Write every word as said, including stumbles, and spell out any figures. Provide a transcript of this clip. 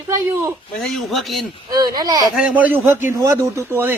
เพื่ออยู่ ไม่ใช่อยู่เพื่อกิน เออ นั่นแหละ แต่ถ้ายังไม่ได้อยู่เพื่อกินเพราะว่าดูตัวตัวสิ